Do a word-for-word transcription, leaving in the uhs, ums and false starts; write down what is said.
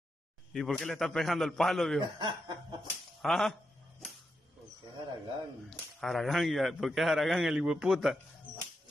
¿Y por qué le está pegando el palo, viejo? ¿Ah? Porque es Aragán. Aragán, ¿por qué es Aragán el hijo de puta?